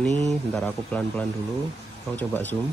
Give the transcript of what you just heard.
Ini bentar aku pelan-pelan dulu. Aku coba zoom.